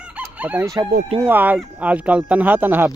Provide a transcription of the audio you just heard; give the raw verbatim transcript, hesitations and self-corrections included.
पता नहीं शब्बो क्यों आज आजकल तन्हा तन्हा।